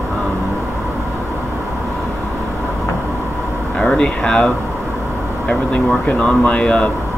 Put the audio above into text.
I already have everything working on my